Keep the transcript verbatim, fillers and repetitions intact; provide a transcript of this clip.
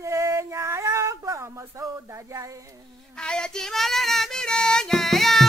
Nya ya gblɔ mesewo da ɖia ye. Ayeti mele na mi ɖe nya ya.